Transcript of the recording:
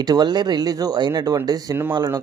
ఇటీవలే రిలీజు అయినటువంటి సినిమాలను.